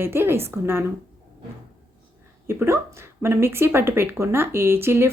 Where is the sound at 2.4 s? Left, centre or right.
Right.